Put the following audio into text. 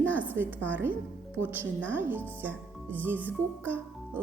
Назви тварин починаються зі звука.